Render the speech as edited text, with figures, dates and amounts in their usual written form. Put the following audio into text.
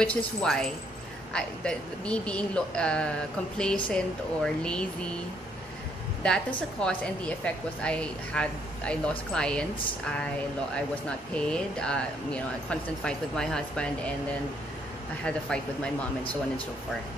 Which is why me being complacent or lazy, that is a cause, and the effect was I lost clients, I was not paid, a constant fight with my husband, and then I had a fight with my mom, and so on and so forth.